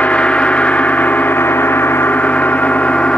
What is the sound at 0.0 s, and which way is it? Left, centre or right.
Gong, left.